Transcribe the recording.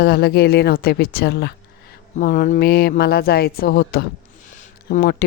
झालं गेले नव्हते पिक्चरला, म्हणून मला जायचं होतं. मोठी.